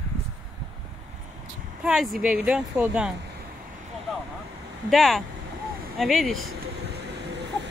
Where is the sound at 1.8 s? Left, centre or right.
Centre.